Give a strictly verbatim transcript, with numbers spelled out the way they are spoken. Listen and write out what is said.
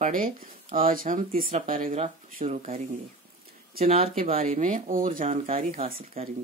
पढ़े। आज हम तीसरा पैराग्राफ शुरू करेंगे, चिनार के बारे में और जानकारी हासिल करेंगे।